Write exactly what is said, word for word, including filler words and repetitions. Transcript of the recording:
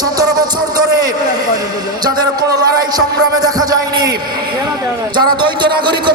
সতেরো বছর ধরে যাদের কোনো লড়াই সংগ্রামে দেখা যায়নি, যারা দ্বৈত নাগরিক।